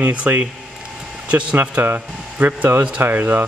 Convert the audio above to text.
Just enough to rip those tires off.